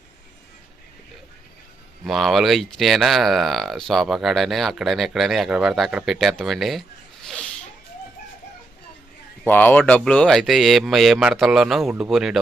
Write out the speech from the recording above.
మామూలుగా ఇచ్చినైనా సోఫా కాడనే అక్కడైనా ఎక్కడైనా ఎక్కడ పడితే అక్కడ పెట్టేస్తామండి. పోవు డబ్బులు అయితే ఏ మడతల్లోనూ ఉండిపోని.